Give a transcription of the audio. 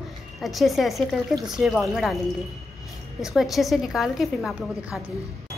अच्छे से ऐसे करके दूसरे बाउल में डालेंगे। इसको अच्छे से निकाल के फिर मैं आप लोगों को दिखाती हूँ।